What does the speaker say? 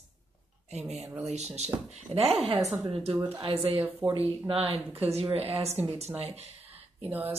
Amen. Relationship. And that has something to do with Isaiah 49, because you were asking me tonight, you know, as